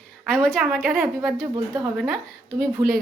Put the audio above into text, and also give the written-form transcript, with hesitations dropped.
আমি বলছি আমাকে আর হ্যাপি বার্থডে বলতে হবে না, তুমি ভুলে।